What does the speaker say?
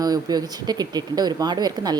ഉപയോഗിച്ചിട്ട് കിട്ടിയിട്ടുണ്ട്. ഒരുപാട് പേർക്ക് നല്ല.